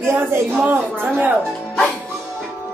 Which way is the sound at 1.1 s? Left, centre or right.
Right.